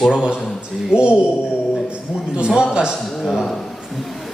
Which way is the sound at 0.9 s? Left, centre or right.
Right.